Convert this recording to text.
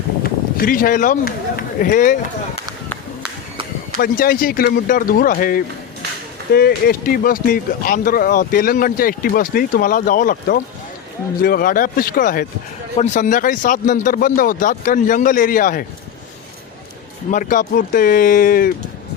श्रीशैलम हे 85 किलोमीटर दूर आहे. ते ST बसनी, आंध्र तेलंगणच्या ST बसनी तुम्हाला जावं लागतं. गाड्या पुष्कळ आहेत, पण संध्याकाळी 7 नंतर बंद होतात, कारण जंगल एरिया आहे. मरकापूर ते.